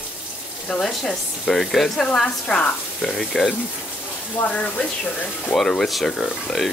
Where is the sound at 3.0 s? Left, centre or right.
Centre.